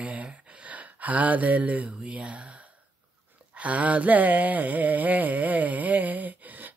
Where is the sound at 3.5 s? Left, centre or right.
Right.